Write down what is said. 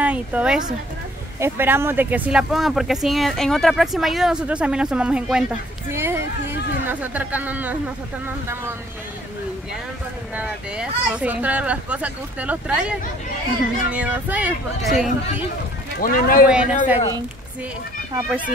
Y todo eso. Esperamos de que sí la pongan, porque sí, en otra próxima ayuda nosotros también los tomamos en cuenta. Sí, nosotros acá nosotros no andamos ni limpiando ni nada de eso. Nosotros las cosas que usted los trae, bienvenidos sea, porque eso sí. Bueno, está bien. Sí. Ah, pues sí.